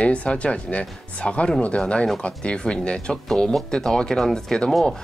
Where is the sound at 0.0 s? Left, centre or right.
Left; by 4.8 s centre.